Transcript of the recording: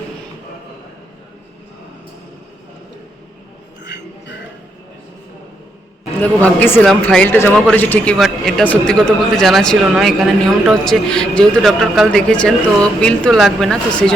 দেখো ভাগ্যিস এলাম, ফাইলটা জমা করেছি ঠিকই, বাট এটা সত্যি কথা বলতে জানা ছিল না। এখানে নিয়মটা হচ্ছে যেহেতু ডক্টর কাল দেখেছেন তো বিল তো লাগবে না, তো সেই।